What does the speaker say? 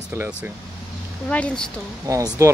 Инсталляции? Варен стол. О, здорово.